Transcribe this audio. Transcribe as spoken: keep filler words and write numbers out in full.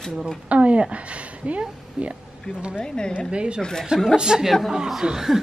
Erop. Oh ja. Ja, ja. Heb je nog een W? Nee, hè? De W is ook weg, jongens. Ja.